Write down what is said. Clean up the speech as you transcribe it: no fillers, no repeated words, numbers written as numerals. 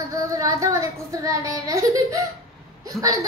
どうする？頭でこすられる。あれ。